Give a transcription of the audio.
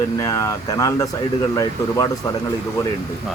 പിന്നെ കനാലിന്റെ സൈഡുകളിലായിട്ട് ഒരുപാട് സ്ഥലങ്ങൾ ഇതുപോലെയുണ്ട്.